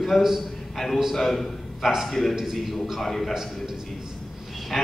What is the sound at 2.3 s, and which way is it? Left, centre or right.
A man's voice, centre.